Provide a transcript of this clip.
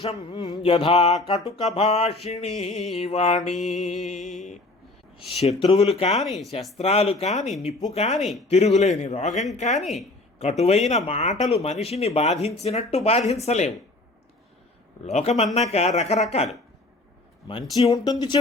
యథా కటుక భాషిణీ వాణి. శత్రువులు కాని, శస్త్రాలు కాని, నిప్పు కాని, తిరుగులేని రోగం కాని కటువైన మాటలు మనిషిని బాధించినట్టు బాధించలేవు. లోకమన్నాక రకరకాలు, మంచి ఉంటుంది, చెడు.